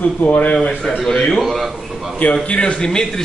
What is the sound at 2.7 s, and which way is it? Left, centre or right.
Speech, left.